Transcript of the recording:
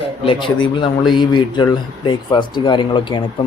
ലക്ഷദ്വീപിൽ നമ്മൾ ഈ വീട്ടിലുള്ള ബ്രേക്ക്ഫാസ്റ്റ് കാര്യങ്ങളൊക്കെയാണ്. ഇപ്പം.